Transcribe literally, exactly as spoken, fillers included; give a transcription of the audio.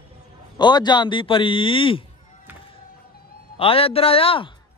ओ जांदी परी, आ जा इधर आ जा।